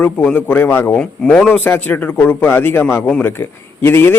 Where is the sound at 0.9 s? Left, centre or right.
Centre.